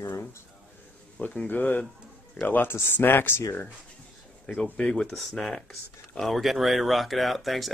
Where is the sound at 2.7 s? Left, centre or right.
Left.